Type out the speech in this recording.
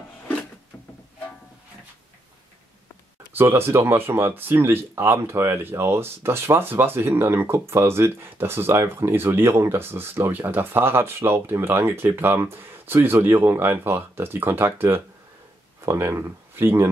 So, das sieht doch mal schon mal ziemlich abenteuerlich aus. Das Schwarze, was ihr hinten an dem Kupfer seht, das ist einfach eine Isolierung. Das ist, glaube ich, alter Fahrradschlauch, den wir dran geklebt haben. Zur Isolierung einfach, dass die Kontakte von den fliegenden